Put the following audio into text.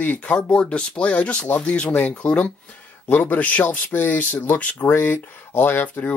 The cardboard display, I just love these when they include them. A little bit of shelf space, it looks great. All I have to do